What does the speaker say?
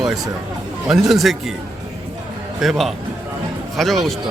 있어요. 완전 새끼. 대박. 가져가고 싶다.